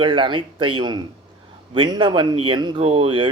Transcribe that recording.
அனைத்தையும் விண்ணவன் என்றோ.